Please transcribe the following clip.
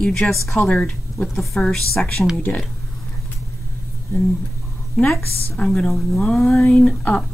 You just colored with the first section you did. And next, I'm going to line up.